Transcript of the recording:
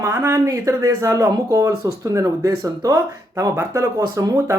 మానాన్ని ఇతర దేశాల్లో అమ్ముకోవాల్సి వస్తుందన్న ఉద్దేశంతో తమ భర్తల కోసము,